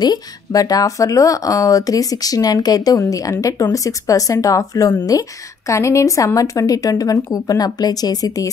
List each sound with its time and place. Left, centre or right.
0.0 s speech: left